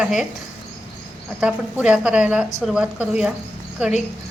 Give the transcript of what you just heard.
आहेत. आता आपण पुऱ्या करायला सुरुवात करूया. कणिक.